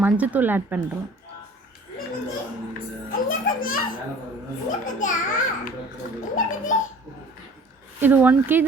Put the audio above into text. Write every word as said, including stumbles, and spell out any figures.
மஞ்சத்தூள் ஆட் பண்ணுறோம். இது ஒன் கேஜி.